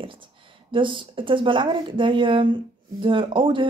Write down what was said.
Dus het is belangrijk dat je de oude